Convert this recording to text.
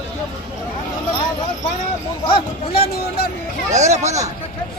ఎవరే పనా?